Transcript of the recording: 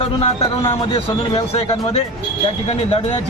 तरुणामध्ये, salon व्यावसायिकांमध्ये त्या ठिकाणी लढण्याची.